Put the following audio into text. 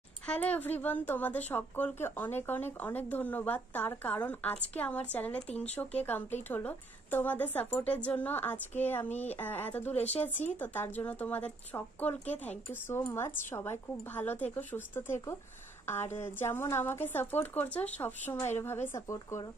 Hello everyone, তোমাদের সকলকে অনেক অনেক অনেক ধন্যবাদ। তার কারণ আজকে আমার চ্যানেলে 300K complete হলো। তোমাদের সাপোর্টের জন্য আজকে আমি এত দূর এসেছি, তো তার জন্য তোমাদের সকলকে thank you so much. সবাই খুব ভালো থেকো, সুস্থ থেকো, আর যেমন আমাকে সাপোর্ট করছো সবসময় এভাবে সাপোর্ট করো।